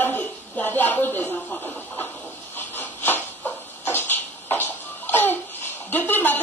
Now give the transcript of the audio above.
De garder à cause des enfants. Depuis matin.